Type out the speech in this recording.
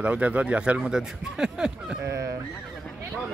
Ούτε δόντια θέλουμε, ούτε.